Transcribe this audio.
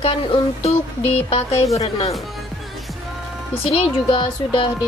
Kan untuk dipakai berenang. Di sini juga sudah.